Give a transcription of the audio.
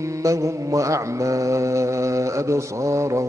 وأعمى أبصارهم.